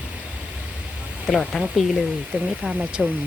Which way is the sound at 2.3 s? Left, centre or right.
Right.